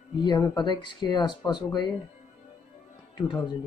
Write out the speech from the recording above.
ये हमें पता है किसके आसपास होगा, ये 2000।